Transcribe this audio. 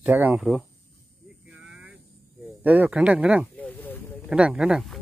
Ya Kang Bro. Yo yo, gandang, gandang. Gandang, gandang.